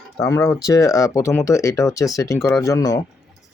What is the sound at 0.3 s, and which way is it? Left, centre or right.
Speech, centre.